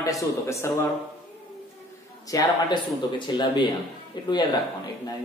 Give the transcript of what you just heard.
માટે શું? તો કે સરવાળો. 4 માટે શું? તો કે છેલ્લા બે અંક. એટલું યાદ રાખવાનું. 1 ના.